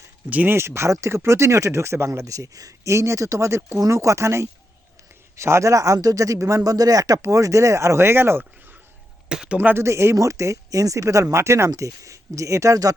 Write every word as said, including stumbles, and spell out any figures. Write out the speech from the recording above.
জিনিস ভারত থেকে প্রতিনিয়ত ঢুকছে বাংলাদেশে, এই নিয়ে তো তোমাদের কোনো কথা নেই। শাহজালাল আন্তর্জাতিক বিমানবন্দরে একটা পোস্ট দিলে আর হয়ে গেল। তোমরা যদি এই মুহূর্তে এনসিপি দল মাঠে নামতে যে এটার যত।